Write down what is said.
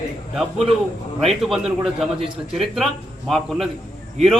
డబ్బులు రైతు బంధును కూడా జమ చేసిన చరిత్ర మాకున్నది. ఈరోజు.